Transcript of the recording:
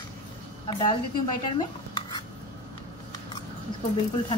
अब डाल देती हूँ बैटर में। इसको बिल्कुल ठंडा।